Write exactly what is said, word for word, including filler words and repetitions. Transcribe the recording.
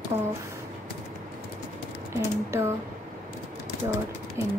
Off, enter your